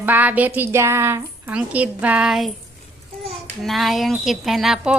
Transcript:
બા બેઠી જા, અંકિતભાઈ ના, અંકિતભાઈ ના.